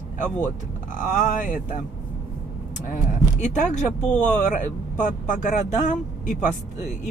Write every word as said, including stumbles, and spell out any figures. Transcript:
Вот. А это... И также по, по, по городам и по, и